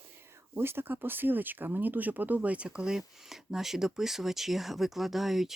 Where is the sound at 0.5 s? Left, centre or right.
Right.